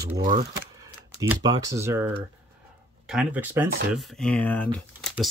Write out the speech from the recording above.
War. These boxes are kind of expensive, and the